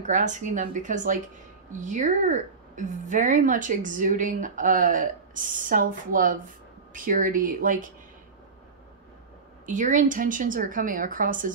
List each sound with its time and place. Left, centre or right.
0.0 s speech: right
9.7 s speech: right